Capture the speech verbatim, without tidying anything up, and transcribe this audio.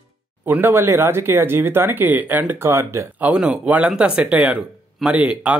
ఉండవల్లి రాజకీయ జీవితానికి end card. అవును, వాళ్ళంతా సెట్ అయ్యారు. మరి ఆ